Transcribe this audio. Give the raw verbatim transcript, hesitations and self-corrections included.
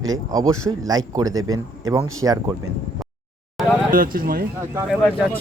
অবশ্যই লাইক করে দেবেন এবং শেয়ার করবেন। যাচ্ছিস মহি? এবার যাচ্ছি।